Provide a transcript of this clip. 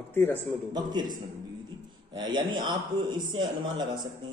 भक्ति रस में डूबी। भक्ति रस में डूबी हुई थी। यानी आप इससे अनुमान लगा सकते हैं।